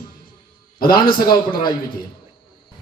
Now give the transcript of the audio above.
അതാണ് സഖാവ് പിണറായി വിജയൻ.